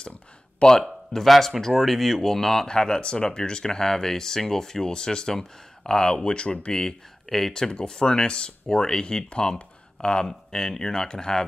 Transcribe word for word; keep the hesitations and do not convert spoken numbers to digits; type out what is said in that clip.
But the vast majority of you will not have that set up. You're just gonna have a single fuel system, uh, which would be a typical furnace or a heat pump, um, and you're not gonna have